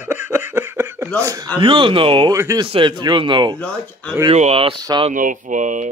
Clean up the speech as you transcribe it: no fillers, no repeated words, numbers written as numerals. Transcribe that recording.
Like You know, he said, you know. Like You are son of.